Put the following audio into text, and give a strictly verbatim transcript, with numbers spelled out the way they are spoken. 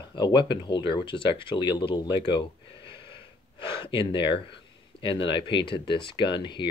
A weapon holder, which is actually a little Lego in there. And then I painted this gun here.